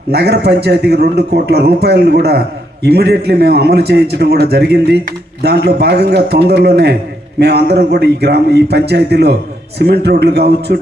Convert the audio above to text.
నగర పంచాయతీకి 2 కోట్ల రూపాయలను కూడా ఇమీడియట్లీ మేము అమలు చేయించడం కూడా జరిగింది. దాంట్లో భాగంగా తొందరలోనే మేమందరం కూడా ఈ పంచాయతీలో సిమెంట్ రోడ్లు కావచ్చు,